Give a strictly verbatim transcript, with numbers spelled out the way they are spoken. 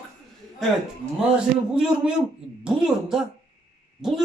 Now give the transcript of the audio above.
Evet, malzeme buluyor muyum? Buluyorum da. Buluyorum.